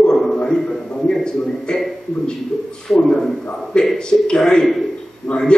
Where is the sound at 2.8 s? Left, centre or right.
Centre.